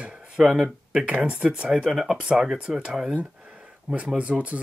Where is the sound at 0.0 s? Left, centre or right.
Centre.